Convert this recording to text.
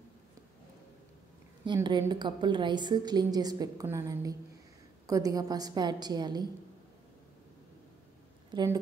నేను 2 కప్పులు rice clean చేసి పెట్టుకున్నానండి. కొద్దిగా పసుపు యాడ్ చేయాలి. 2